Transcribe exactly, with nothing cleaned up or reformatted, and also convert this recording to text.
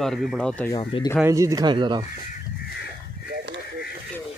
भी बड़ा होता है यहाँ पे। दिखाएं जी, दिखाएं ज़रा।